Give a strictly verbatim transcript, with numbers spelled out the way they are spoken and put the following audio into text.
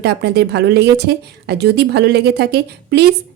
আপনাদের ভালো লেগেছে। আর যদি ভালো লেগে থাকে, প্লিজ।